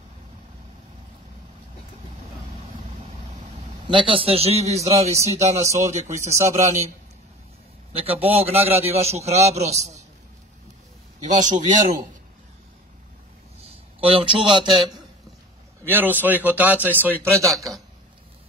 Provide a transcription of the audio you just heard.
Neka ste živi i zdravi svi danas ovdje koji ste sabrani. Neka Bog nagradi vašu hrabrost i vašu vjeru kojom čuvate vjeru svojih otaca i svojih predaka.